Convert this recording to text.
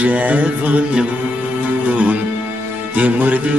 Ɛjabeɣ nnum, timur di